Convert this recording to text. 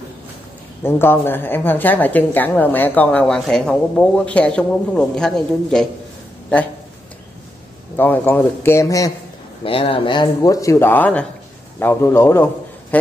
Nên con nè, em quan sát là chân cẳng là mẹ con là hoàn thiện, không có bố quất xe súng lúng súng lùng gì hết nha chú anh chị. Đây. Con này con được kem ha. Mẹ là mẹ anh quất siêu đỏ nè, đầu tôi lũi luôn.